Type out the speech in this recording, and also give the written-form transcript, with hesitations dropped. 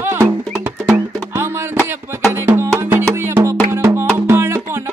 அமர்ந்து எப்ப கிடைக்கும், விடிவு எப்ப பிறக்கும், வாழ போன.